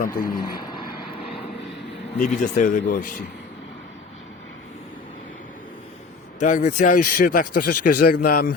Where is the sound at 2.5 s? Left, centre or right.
Left.